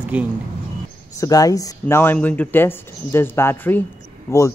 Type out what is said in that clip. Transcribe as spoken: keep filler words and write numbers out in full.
Gained. So guys, now I'm going to test this battery volt.